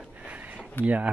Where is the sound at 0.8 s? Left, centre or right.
Centre.